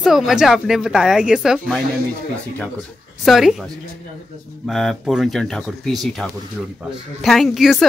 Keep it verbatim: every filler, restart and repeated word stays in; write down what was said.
So much आपने बताया ये सब। My name is P C Thakur. Sorry? मैं Puranchand Thakur, P C Thakur, Jalori Pass. Thank you sir.